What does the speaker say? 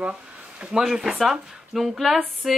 vois. Donc moi je fais ça. Donc là c'est